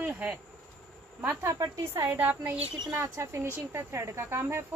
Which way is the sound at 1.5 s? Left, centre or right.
Right.